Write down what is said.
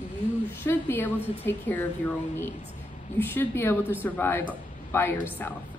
You should be able to take care of your own needs. You should be able to survive by yourself.